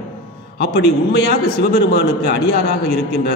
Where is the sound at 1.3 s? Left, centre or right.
Left.